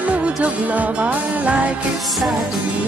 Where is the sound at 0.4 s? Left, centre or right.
Right.